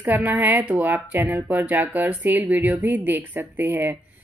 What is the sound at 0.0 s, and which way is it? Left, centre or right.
A woman's voice, right.